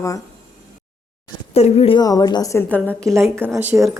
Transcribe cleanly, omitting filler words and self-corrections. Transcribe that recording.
तर व्हिडिओ आवडला असेल तर नक्की लाईक करा, शेअर.